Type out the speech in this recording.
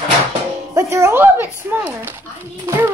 But they're a little bit smaller. They're